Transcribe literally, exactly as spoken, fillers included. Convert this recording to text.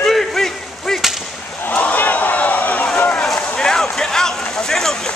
Weak, weak. Get out, get out. Daniel, get